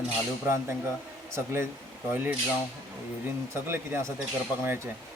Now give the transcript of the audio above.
हाले उपरांत तांकां सगळे टॉयलेट जावं युरीन सगळें कितें आसा तें करपाक मेळचें.